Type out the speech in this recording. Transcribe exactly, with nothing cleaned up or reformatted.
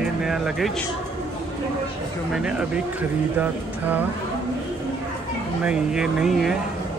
ये नया लगेज जो मैंने अभी ख़रीदा था, नहीं ये नहीं है।